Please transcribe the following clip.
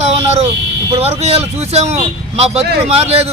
ఉన్నారు. ఇప్పటి వరకు వీళ్ళు చూసాము, మా బతుకులు మారలేదు.